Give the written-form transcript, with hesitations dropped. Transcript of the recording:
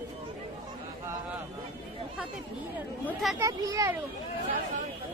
মুঠতে ভিৰ আৰু।